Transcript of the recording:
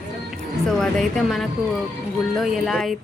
So అదైతే మనకు గుళ్ళో ఎలా అయితే.